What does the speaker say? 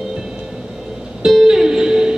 (no speech)